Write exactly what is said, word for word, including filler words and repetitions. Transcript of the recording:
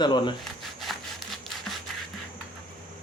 ตลอดนะ